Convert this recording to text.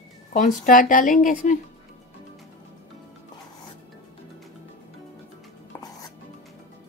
Cornstarch डालेंगे इसमें।